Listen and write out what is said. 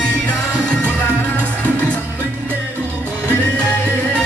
Recordarás pensando en que no volveré.